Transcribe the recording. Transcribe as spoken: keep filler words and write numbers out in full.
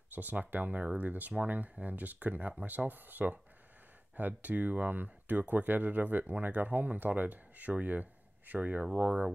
So snuck down there early this morning and just couldn't help myself. So had to um, do a quick edit of it when I got home and thought I'd show you show you Aurora.